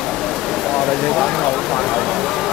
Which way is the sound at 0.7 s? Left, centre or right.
Centre.